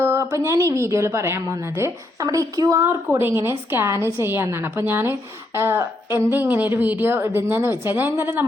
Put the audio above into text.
അപ്പോൾ ഞാൻ ഈ വീഡിയോയിൽ പറയാൻ പോകുന്നത് നമ്മുടെ ഈ QR code എങ്ങനെ സ്കാൻ ചെയ്യാമെന്നാണ്. അപ്പോൾ ഞാൻ എന്തിങ്ങനെ ഒരു വീഡിയോ ഇടുന്നതെന്ന് വെച്ചാൽ, ഞാൻ ഇന്നലെ